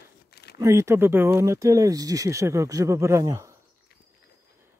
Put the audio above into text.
No i to by było na tyle z dzisiejszego grzybobrania.